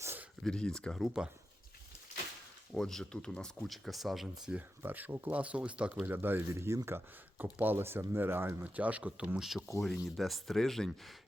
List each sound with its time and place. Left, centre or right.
0.4 s speech: centre
1.0 s speech: centre
2.7 s speech: centre
3.7 s speech: centre
4.8 s speech: right
5.9 s speech: right
6.5 s speech: right
7.8 s speech: right
8.6 s speech: right
9.4 s speech: centre